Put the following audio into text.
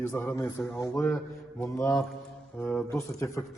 За границею, але вона досить ефективна.